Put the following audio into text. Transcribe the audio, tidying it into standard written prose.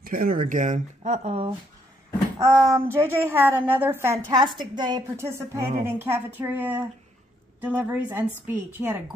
Tanner again. Uh-oh. JJ had another fantastic day, participated in cafeteria deliveries and speech. He had a